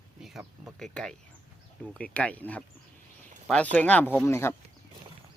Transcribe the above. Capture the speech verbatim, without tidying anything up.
นี่ครับมาใกล้ๆ ดูใกล้ๆนะครับ ปลาสวยงามผมนี่ครับ